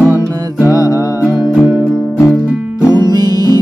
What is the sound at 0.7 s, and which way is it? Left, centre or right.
Music, left.